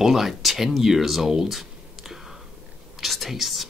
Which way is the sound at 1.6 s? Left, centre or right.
Centre.